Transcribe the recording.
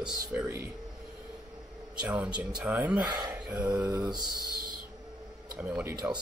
This very challenging time, because, I mean, what do you tell